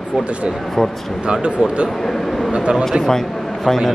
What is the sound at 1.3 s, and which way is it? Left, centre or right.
Speech, right.